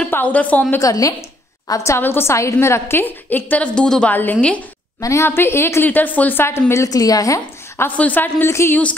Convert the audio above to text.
Powder form में कर लें। आप चावल को साइड में रख के एक तरफ दूध उबाल लेंगे। मैंने यहाँ पे 1 litre full fat milk लिया है। आप full fat milk ही यूज़।